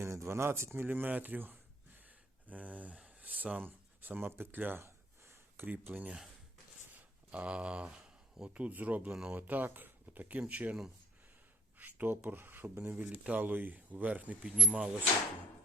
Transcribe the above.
12 мм. Сама петля кріплення. А отут зроблено отак, отаким чином. Штопор, щоб не вилітало і вверх не піднімалося.